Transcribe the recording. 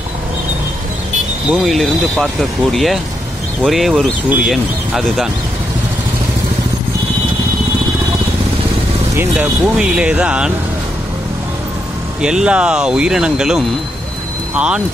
பூமியிலிருந்து பார்க்கக்கூடிய ஒரே ஒரு சூரியன் அதுதான். இந்த பூமியிலேதான் எல்லா உயிரினங்களும் ஆண்